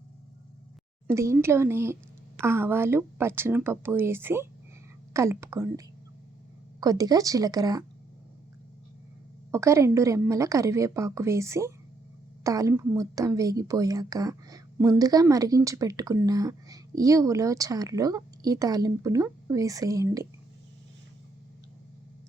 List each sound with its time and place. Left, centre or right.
1.0 s a woman's voice: centre
9.5 s a woman's voice: centre